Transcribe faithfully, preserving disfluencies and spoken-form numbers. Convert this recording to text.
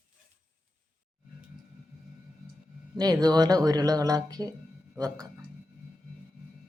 ഇനി ഇതുപോലെ ഉരുളകളാക്കി വെക്കാം.